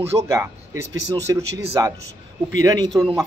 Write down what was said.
Jogar, eles precisam ser utilizados. O Pirani entrou numa